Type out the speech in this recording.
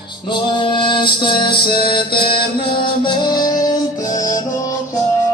No estés eternamente enojado.